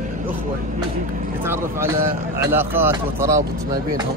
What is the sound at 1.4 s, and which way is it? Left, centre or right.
Speech, centre.